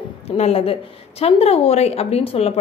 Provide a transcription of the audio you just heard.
நல்லது. சந்திர ஓரை அப்படின்னு சொல்லப்படும்.